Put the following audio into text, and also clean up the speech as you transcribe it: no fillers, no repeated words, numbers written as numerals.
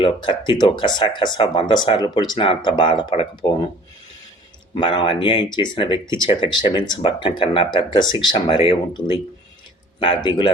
కత్తితో కసాకసా 100 సార్లు పొడిచినా అంత బాధపడకపోను. మనం అన్యాయం చేసిన వ్యక్తి చేత క్షమించబడటం కన్నా పెద్ద శిక్ష మరే ఉంటుంది. నా దిగులు.